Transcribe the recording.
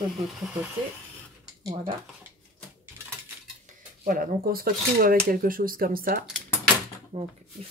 De l'autre côté, voilà. Voilà, donc on se retrouve avec quelque chose comme ça. Donc il